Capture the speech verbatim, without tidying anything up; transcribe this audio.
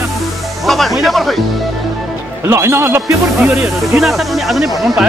तपाईँ पेपर खोइ। ल होइन, ल पेपर दियो अरे, दिनासाथ अनि आज नै भट्काउनु पायो।